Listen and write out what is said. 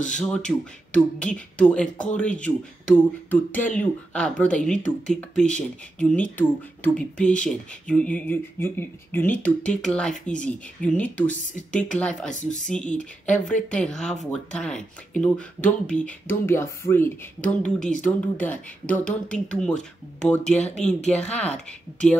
Exhort you, to give, to encourage you, to tell you, ah, brother, you need to take patience, you need to be patient, you need to take life easy, you need to take life as you see it. Everything have what time, you know. Don't be afraid, don't do this, don't do that, don't think too much. But in their heart, they